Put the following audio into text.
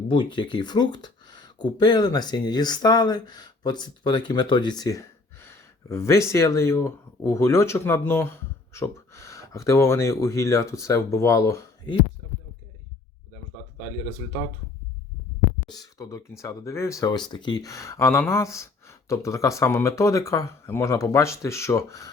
Будь-який фрукт купили, насіння дістали, по такій методиці висіяли його, угольочок на дно, щоб активоване угілля тут все вбивало. І все буде окей. Будемо ждати далі результату. Ось хто до кінця додивився, ось такий ананас. Тобто така сама методика. Можна побачити, що